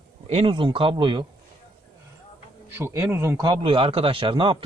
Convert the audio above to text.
En uzun kabloyu, şu en uzun kabloyu arkadaşlar ne yaptık?